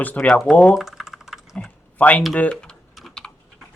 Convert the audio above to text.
Repository하고 find.